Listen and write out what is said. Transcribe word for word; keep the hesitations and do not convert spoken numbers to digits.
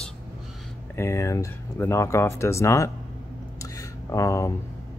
and the knockoff does not. Um,